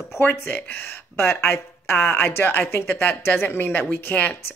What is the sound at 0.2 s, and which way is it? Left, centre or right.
Speech, left.